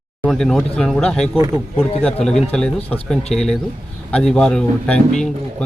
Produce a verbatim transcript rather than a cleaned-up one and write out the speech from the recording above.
అటువంటి నోటీసులను కూడా హైకోర్టు పూర్తిగా తొలగించలేదు, సస్పెండ్ చేయలేదు. అది వారు టైం బీయింగ్.